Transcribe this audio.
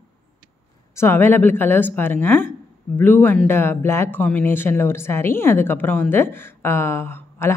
So available colours பாருங்கள். Blue and black காம்பினேஷனில் ஒரு சாரீ, அதுக்கப்புறம் வந்து அழகான.